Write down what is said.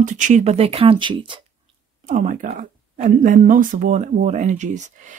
To cheat, but they can't cheat. Oh my God. And then most of water energies.